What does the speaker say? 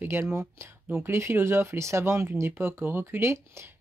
Également. Donc les philosophes, les savants d'une époque reculée.